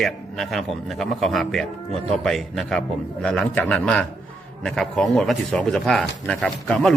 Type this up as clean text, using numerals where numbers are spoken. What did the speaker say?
8นะครับผมนะครับมาเข้า58งวดต่อไปนะครับผมและหลังจากนั้นมานะครับของงวดวันที่2พฤษภานะครับก็มา